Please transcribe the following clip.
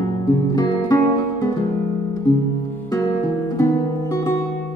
(no speech)